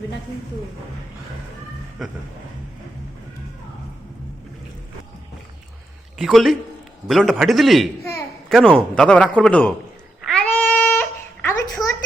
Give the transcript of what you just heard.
না কিন্তু। কি করলি? বেলুনটা ফাটিয়ে দিলি? হ্যাঁ। কেন? দাদা রাগ করবে তো। আরে আমি ছোট।